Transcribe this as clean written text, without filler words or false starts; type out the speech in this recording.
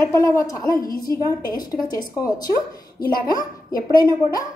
పులావ్ చాలా ఈజీగా టేస్ట్గా చేసుకోవచ్చు. ఇలాగా ఎప్పుడైనా కూడా.